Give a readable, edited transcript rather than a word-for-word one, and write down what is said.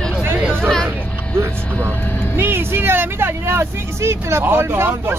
Nii, siin ei ole midagi teha, siit tuleb kolm šampust.